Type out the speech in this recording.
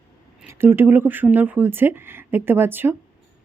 তো রুটিগুলো খুব সুন্দর ফুলছে, দেখতে পাচ্ছ।